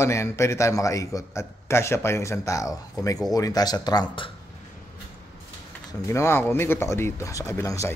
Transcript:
Na yan, pwede tayo makaikot at kasya pa yung isang tao kung may kukunin tayo sa trunk. So, ang ginawa ko, umikot ako dito sa kabilang side.